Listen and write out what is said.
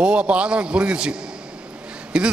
ஓ, அப்ப ஆதாமுக்கு புரிஞ்சிருச்சு. இது.